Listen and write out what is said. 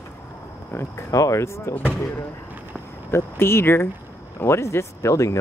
My car is still here. The theater. What is this building though?